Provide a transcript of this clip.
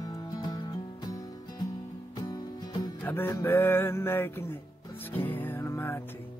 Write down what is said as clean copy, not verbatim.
I've been barely making it by the skin of my teeth.